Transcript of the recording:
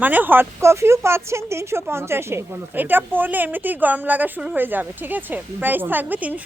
মানে হট কফিও পাচ্ছেন 350-এ। এটা পরলে এমনিতেই গরম লাগা শুরু হয়ে যাবে, ঠিক আছে? প্রাইস থাকবে।